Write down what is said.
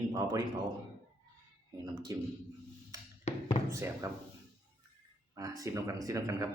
นิลเผา ปลานิลเผา นี่น้ำจิ้มแซ่บครับ มาซิมนำกัน ซิมนำกันครับ